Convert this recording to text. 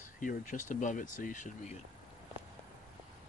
You're just above it, so you should be good.